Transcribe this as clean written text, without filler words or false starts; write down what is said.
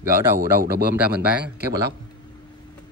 Gỡ đầu đầu đầu bơm ra mình bán, kéo block.